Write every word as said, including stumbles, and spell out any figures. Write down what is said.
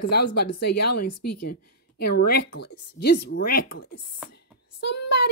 Because I was about to say y'all ain't speaking. And reckless. Just reckless. Somebody.